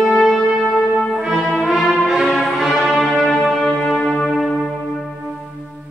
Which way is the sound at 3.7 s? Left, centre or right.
Centre.